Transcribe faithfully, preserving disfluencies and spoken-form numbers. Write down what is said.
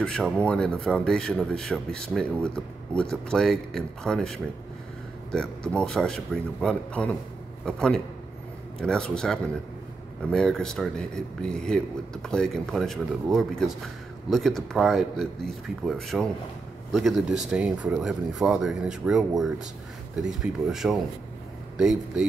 Shall mourn, and the foundation of it shall be smitten with the with the plague and punishment that the Most High should bring upon, upon him, upon it. And that's what's happening. America's starting to hit, being hit with the plague and punishment of the Lord, because look at the pride that these people have shown. Look at the disdain for the Heavenly Father and his real words that these people have shown. They they.